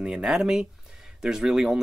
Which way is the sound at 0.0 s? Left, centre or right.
Centre.